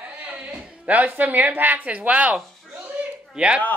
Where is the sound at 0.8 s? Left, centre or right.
Right.